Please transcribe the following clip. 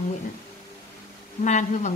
Nguyễn Mai Lan Hương và.